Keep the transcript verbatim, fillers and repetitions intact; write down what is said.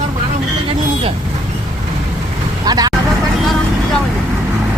માણસ મૂકે કે નહીં મૂકે? આ ડાબર પાણી. આવે છે.